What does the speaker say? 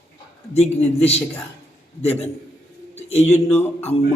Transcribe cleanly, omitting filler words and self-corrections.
দিক নির্দেশিকা দেবেন। তো এই জন্য।